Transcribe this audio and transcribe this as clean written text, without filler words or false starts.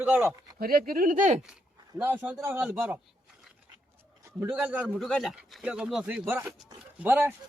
કાઢો. ફરિયાદ કર્યું નથી? ના, શાંત રાખો, હાલ ભરો. મોઢું કાઢ, તાર મોઢું કાઢ. કે ગમનો છે, ભરા ભરા.